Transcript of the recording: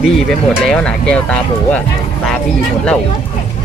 บี้ไปหมดแล้วนะแก้วตาหมูอ่ะ ตาบี้หมดแล้ว